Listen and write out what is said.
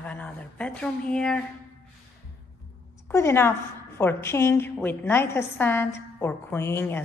Another bedroom here. Good enough for king with nightstand or queen.